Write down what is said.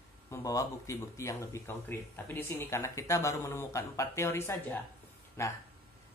Membawa bukti-bukti yang lebih konkret. Tapi di sini karena kita baru menemukan 4 teori saja. Nah,